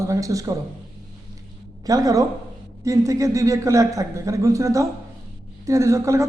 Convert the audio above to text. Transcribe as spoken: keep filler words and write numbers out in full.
Bracket শেষ করো। খেয়াল করো, তিন থেকে দুই বিয়োগ করলে এক থাকবে, এখানে গুণ চিহ্ন দাও, তিন দুই যোগ করলে কত?